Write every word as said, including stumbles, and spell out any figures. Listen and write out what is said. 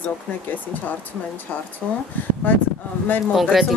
Օգնեք էս ինչ հարցում, այն ինչ հարցում, բայց մեր մոտեցումը։